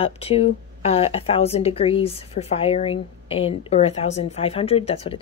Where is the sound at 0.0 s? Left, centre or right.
Centre.